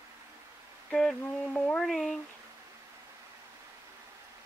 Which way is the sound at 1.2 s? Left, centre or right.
Centre.